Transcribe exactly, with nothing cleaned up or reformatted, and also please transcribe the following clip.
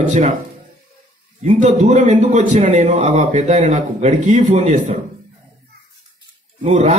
వచ్చిన ఇంత దూరం ఎందుకు వచ్చినా నేను, ఆ పెద్ద ఆయన నాకు గడికి ఫోన్ చేస్తాడు, నువ్వు రా.